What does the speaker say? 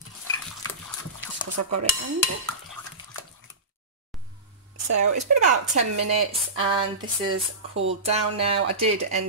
Just because I've got it handy. So it's been about 10 minutes and this is cooled down now. I did end